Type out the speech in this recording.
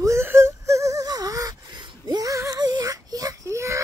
Yeah.